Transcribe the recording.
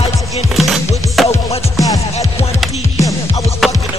Light-skinned with so much ass at 1 p.m. I was fucking.